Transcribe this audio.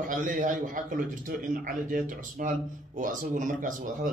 Waxaa laleeyahay waxaa kaloo jirto in Cali Jeyte Cusmaan oo asaguna markaas wadahadal.